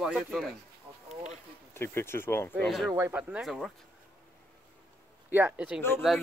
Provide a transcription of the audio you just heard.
While you're filming. Take pictures while I'm filming. Wait, is there a white button there? Does it work? Yeah, it's taking pictures.